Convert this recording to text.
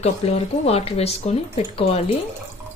కప్పుల వరకు వాటర్ వేసుకొని పెట్టుకోవాలి.